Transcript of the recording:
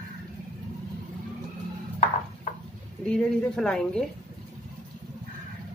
धीरे धीरे फैलाएंगे।